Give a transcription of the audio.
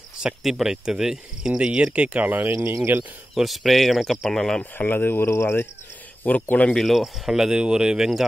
சக்தி படைத்தது. இந்த இயற்கை காளானை நீங்கள் ஒரு ஸ்ப்ரே கணக்க பண்ணலாம், அல்லது ஒரு குழம்பிலோ அல்லது ஒரு.